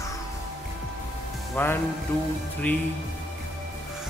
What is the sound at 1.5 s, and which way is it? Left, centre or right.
Speech, centre.